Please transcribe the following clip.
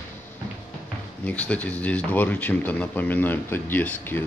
Мне, кстати, здесь дворы чем-то напоминают одесские.